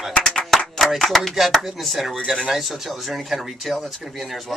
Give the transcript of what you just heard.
All right, so we've got fitness center. We've got a nice hotel. Is there any kind of retail that's going to be in there as well?